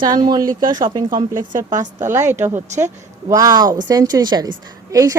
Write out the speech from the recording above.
Eastern Mallika shopping কমপ্লেক্সের পাঁচতলা। এটা হচ্ছে wow century saris. এই।